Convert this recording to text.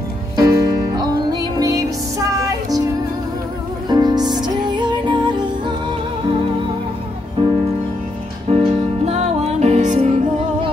Only me beside you. Still you're not alone. No one is alone.